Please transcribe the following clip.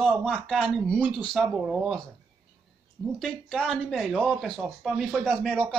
Uma carne muito saborosa. Não tem carne melhor, pessoal. Para mim foi das melhores.